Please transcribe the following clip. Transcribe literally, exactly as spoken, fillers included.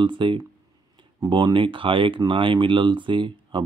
से, बौने खाएक नाय मिलल से।